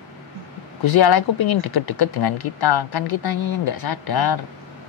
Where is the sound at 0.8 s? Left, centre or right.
Left.